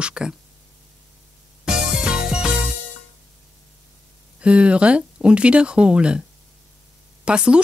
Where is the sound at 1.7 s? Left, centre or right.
Centre.